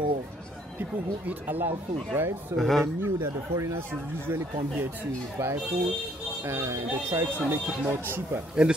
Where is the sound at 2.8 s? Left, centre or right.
Right.